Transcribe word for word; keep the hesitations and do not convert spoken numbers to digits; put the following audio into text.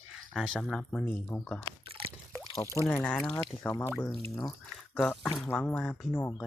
อ่าสำหรับมื้อนี้ผมก็ ขอบคุณหลายๆนะครับที่เขามาเบิ่งเนาะก็ หวังว่าพี่น้องก็